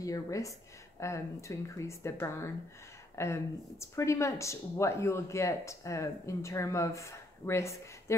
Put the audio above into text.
Risk to increase the burn. It's pretty much what you'll get in terms of risk.